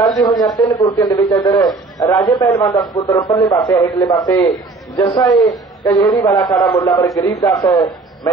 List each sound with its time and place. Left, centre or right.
0.2 s a man's voice: centre